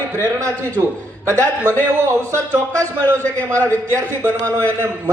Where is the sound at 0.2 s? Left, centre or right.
Right.